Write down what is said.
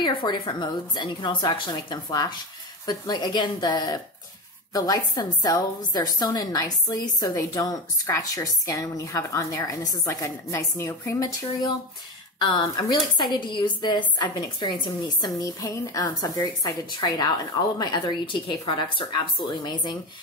Or four different modes, and you can also actually make them flash. But like, again, the lights themselves, they're sewn in nicely so they don't scratch your skin when you have it on there. And this is like a nice neoprene material. I'm really excited to use this. I've been experiencing some knee pain, so I'm very excited to try it out. And all of my other UTK products are absolutely amazing.